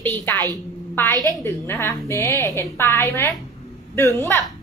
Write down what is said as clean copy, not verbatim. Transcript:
ตีไกลปลายเด้งดึงนะคะนี่เห็นปลายไหม ดึงแบบ